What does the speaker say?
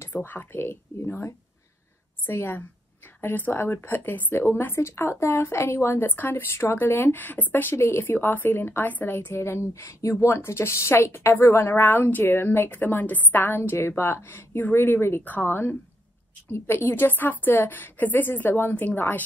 To feel happy, you know? So yeah, I just thought I would put this little message out there for anyone that's kind of struggling, especially if you are feeling isolated and you want to just shake everyone around you and make them understand you, but you really, really can't. But you just have to, because this is the one thing that I